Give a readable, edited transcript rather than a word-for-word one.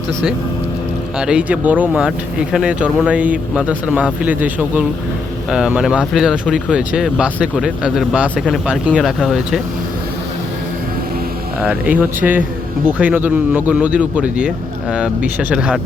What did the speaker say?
আসতেছে। আর এই যে বড় মাঠ, এখানে চরমোনাই মাদ্রাসার মাহফিলে যে সকল মানে মাহফিলে যারা শরিক হয়েছে বাসে করে, তাদের বাস এখানে পার্কিংয়ে রাখা হয়েছে। আর এই হচ্ছে বুখাই নগর নদীর উপরে দিয়ে বিশ্বাসের হাট।